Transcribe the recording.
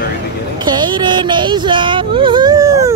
Kaden, Asia, woohoo!